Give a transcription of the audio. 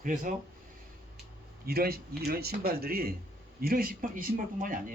그래서 이런 신발들이 이 신발뿐만이 아니에요.